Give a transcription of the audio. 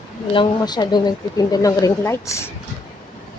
Walang masyadong nagtitinda ng ring lights.